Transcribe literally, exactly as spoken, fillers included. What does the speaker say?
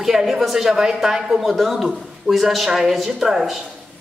Porque ali você já vai estar incomodando os achaias de trás.